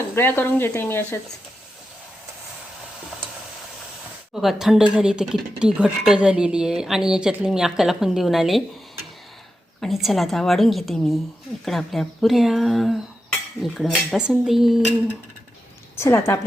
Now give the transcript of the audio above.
सगळ्या करून घेते मी अशाच. बघा, थंड झाली तर किती घट्ट झालेली आहे. आणि याच्यातली मी अक्काला पण देऊन आले. आणि चला, आता वाढून घेते मी. इकडं आपल्या पुऱ्या, इकडं बासुंदी. चला, आता आपल्या.